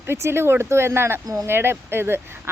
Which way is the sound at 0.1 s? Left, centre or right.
Right.